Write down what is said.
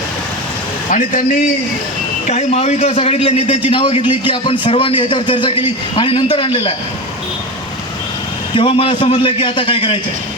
आणि त्यांनी काही महाविकास आघाडीतल्या नेत्यांची नावं घेतली की आपण सर्वांनी याच्यावर चर्चा केली आणि नंतर आणलेला आहे. तेव्हा मला समजलं की आता काय करायचं.